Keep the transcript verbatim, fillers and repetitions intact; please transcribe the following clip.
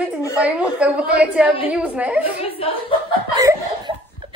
Люди не поймут, как будто я тебя бью, знаешь?